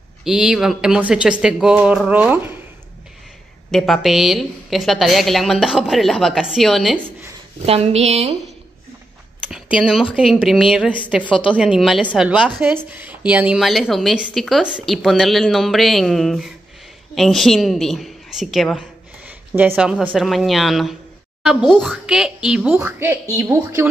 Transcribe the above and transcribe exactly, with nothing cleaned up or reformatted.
Y hemos hecho este gorro de papel, que es la tarea que le han mandado para las vacaciones. También tenemos que imprimir este, fotos de animales salvajes y animales domésticos y ponerle el nombre en, en hindi. Así que va, ya eso vamos a hacer mañana. Busque y busque y busque.